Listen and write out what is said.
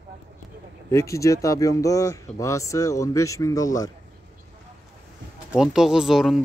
2,7 объемдо, баасы 15 000 доллар. 19 орун.